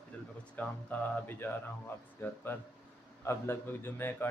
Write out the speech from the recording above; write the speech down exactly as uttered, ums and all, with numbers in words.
Hospital में कुछ काम था, अभी जा रहा हूँ वापस घर पर। अब लगभग जुम्मे का।